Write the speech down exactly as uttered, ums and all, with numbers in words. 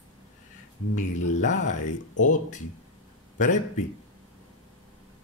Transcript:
Μιλάει ότι πρέπει.